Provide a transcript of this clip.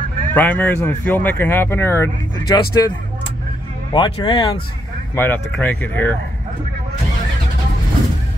Primaries on the fuel maker happener are adjusted. Watch your hands. Might have to crank it here.